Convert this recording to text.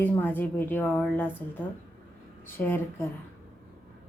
माझे व्हिडिओ आवडला असेल तर शेअर करा.